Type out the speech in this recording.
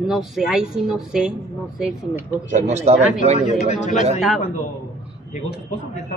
No sé, ahí sí no sé, no sé si mi esposo O sea, no estaba el dueño de la no estaba. Cuando llegó su esposo, ya estaba.